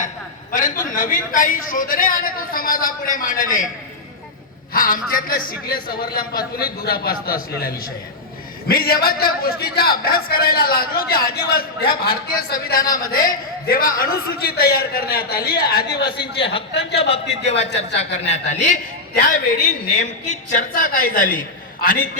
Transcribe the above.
परंतु नवीन काही शोधणे आणि तो समाजापुढे मांडणे हा आमच्यातल्या शिकल्या सवरल्यापासूनही दुरापास्त असलेला विषय आहे. मी जेव्हा त्या गोष्टीचा अभ्यास करायला लागलो की आदिवासी या भारतीय संविधानामध्ये जेव्हा अनुसूची तयार करण्यात आली, आदिवासींच्या हक्कांच्या बाबतीत जेव्हा चर्चा करण्यात आली, त्यावेळी नेमकी चर्चा काय झाली आणि.